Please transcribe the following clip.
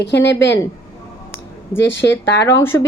দেখে নেবেন যে সে তার অংশ।